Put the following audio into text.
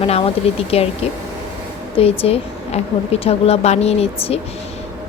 মানে আমাদের এদিকে আর কি। তো এই যে এখন পিঠাগুলো বানিয়ে নিচ্ছি।